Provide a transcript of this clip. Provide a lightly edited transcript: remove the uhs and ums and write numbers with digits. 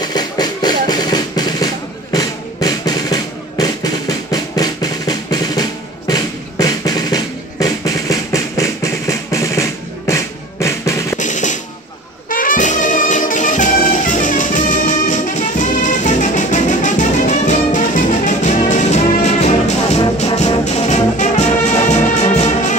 (no speech)